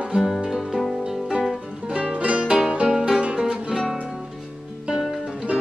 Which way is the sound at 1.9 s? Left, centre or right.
Right.